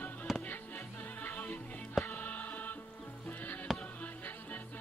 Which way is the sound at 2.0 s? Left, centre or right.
Left.